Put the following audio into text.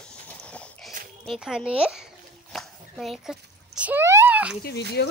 এখানে মাইক হচ্ছে। ভিডিও।